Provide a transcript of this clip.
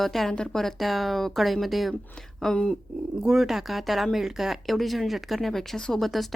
त्यानंतर परत त्या कढईमध्ये गूळ टाका, त्याला मेल्ट करा. एवढी झंझट करण्यापेक्षा सोबतच.